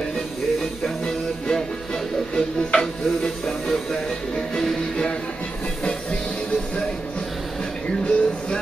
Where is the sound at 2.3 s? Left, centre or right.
Centre.